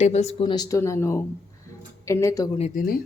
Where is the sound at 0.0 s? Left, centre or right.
Left; by 2.5 s centre.